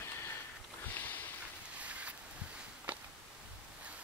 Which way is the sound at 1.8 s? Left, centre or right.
Right.